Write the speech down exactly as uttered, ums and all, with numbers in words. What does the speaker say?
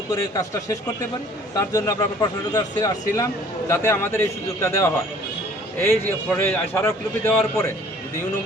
করে কাজটা শেষ করতে পারি, তার জন্য আমরা প্রশাসনের কাছে আসছিলাম যাতে আমাদের এই সুযোগটা দেওয়া হয়। এই পরে স্মারকলিপি দেওয়ার পরে যদি ইউনো।